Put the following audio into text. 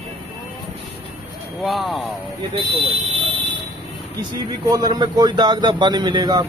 वाह, ये देखो भाई, किसी भी कॉलर में कोई दाग धब्बा नहीं मिलेगा।